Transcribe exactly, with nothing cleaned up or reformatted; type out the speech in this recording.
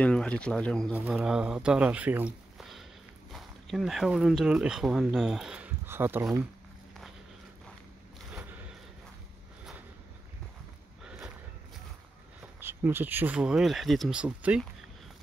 الواحد يطلع لهم دابا راه ضرر فيهم، لكن نحاولوا نديروا الاخوان خاطرهم. كما تتشوفوا غير الحديد مصدي.